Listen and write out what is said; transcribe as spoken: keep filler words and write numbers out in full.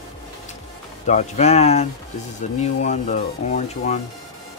Dodge van. This is the new one, the orange one.